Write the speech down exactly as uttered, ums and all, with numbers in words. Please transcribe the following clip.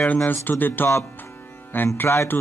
Awareness to the top and try to.